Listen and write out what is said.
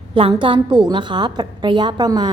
หลังการปลูกนะคะ ระยะประมาณ